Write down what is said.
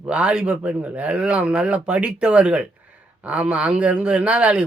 வாலிப பெண்கள் எல்லாம் நல்லா படித்தவர்கள். ஆமாம், அங்கேருந்து என்ன வேலைக்கு?